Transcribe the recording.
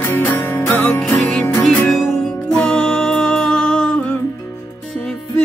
I'll keep you warm, safe.